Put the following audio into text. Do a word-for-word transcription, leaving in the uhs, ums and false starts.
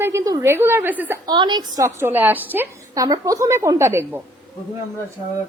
কিন্তু রেগুলার বেসিসে অনেক স্টক চলে আসছে। তো আমরা প্রথমে কোনটা দেখব? প্রথমে আমরা সারারা।